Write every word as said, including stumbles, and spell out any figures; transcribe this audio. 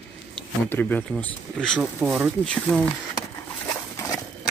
Вот, ребят, у нас пришел поворотничек новый.